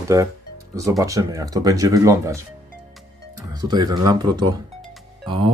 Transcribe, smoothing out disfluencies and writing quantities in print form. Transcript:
Zobaczymy, jak to będzie wyglądać. Tutaj ten Lampro to... O,